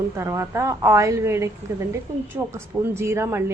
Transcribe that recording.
తర్వాత ఆయిల్ వేడెక్కింది కదండి, కొంచెం ఒక స్పూన్ జీరా మళ్ళీ.